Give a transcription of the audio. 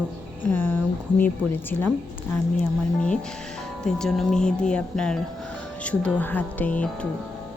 ঘুমিয়ে পড়েছিলাম আমি, আমার মেয়ে। তো এর জন্য মেহেদি আপনার শুধু হাতটাই একটু।